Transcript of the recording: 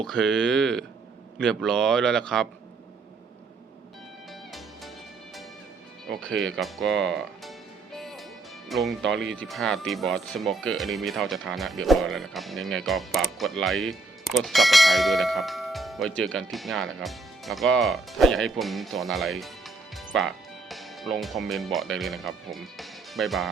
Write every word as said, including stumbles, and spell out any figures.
เค เรียบร้อยแล้วละครับ โอเคครับก็ ลง story สิบห้า ตีบอสสโมเกอร์อนิเมะเท่าสถานะเรียบร้อยแล้วนะครับ ยังไงก็ฝากกดไลค์กด subscribe ด้วยนะครับ ไว้เจอกันคลิปหน้านะครับ แล้วก็ถ้าอยากให้ผมสอนอะไร ฝากลงคอมเมนต์บอกได้เลยนะครับผม บ๊ายบาย